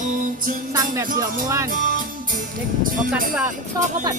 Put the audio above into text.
สั่งแบบเดียวเมื่อวาน เด็กออกกันว่าชอบข้าวผัด